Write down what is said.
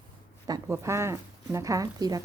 ตัดหัวผ้านะคะทีละ